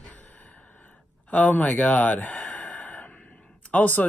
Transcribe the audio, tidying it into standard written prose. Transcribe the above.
Oh my God. Also,